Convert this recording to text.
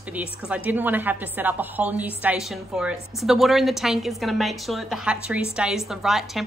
For this because I didn't want to have to set up a whole new station for it. So the water in the tank is going to make sure that the hatchery stays the right temperature.